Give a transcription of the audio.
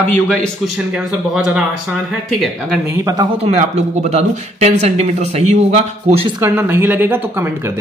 भी होगा इस क्वेश्चन के आंसर बहुत ज्यादा आसान है, ठीक है। अगर नहीं पता हो तो मैं आप लोगों को बता दूं 10 सेंटीमीटर सही होगा। कोशिश करना, नहीं लगेगा तो कमेंट कर देना।